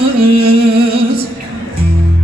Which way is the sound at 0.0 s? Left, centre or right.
Right.